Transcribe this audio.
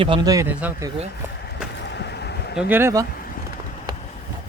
방전이 된 상태고요. 연결해봐.